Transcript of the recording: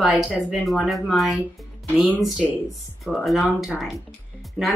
Bite has been one of my mainstays for a long time. And I'm